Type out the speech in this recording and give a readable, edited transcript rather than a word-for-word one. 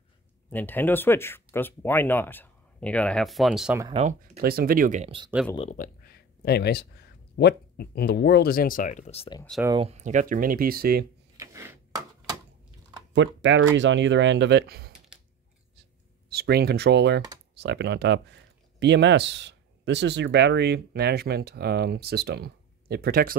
Nintendo Switch, because why not? You gotta have fun somehow. Play some video games, live a little bit. Anyways, what in the world is inside of this thing? So, you got your mini PC, put batteries on either end of it, screen controller, slap it on top. BMS, this is your battery management system. It protects